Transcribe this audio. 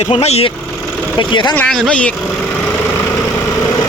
พุ่นมาอีก ไปเกียร์ทางล่างขึ้นมาอีก